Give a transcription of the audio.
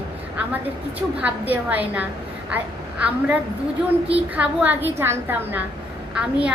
আমাদের কিছু ভাবতে হয় না। আর আমরা দুজন কি খাবো আগে জানতাম না। আমি।